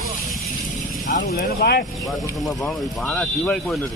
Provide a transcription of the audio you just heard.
સારું લેને ભાઈ. બસ તમારે ભાણા સિવાય કોઈ નથી.